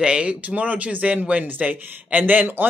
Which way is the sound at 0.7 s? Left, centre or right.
Right.